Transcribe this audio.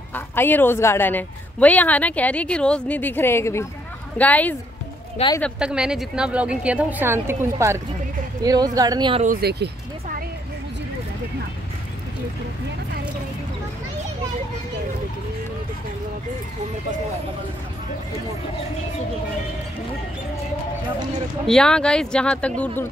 आइए रोज गार्डन है, वही यहाँ ना कह रही है कि रोज नहीं दिख रहे कभी। गाइज अब तक मैंने जितना व्लॉगिंग किया था वो शांति कुंज पार्क था, ये रोज गार्डन, यहाँ रोज देखिए। यहाँ गाइज जहाँ तक दूर दूर।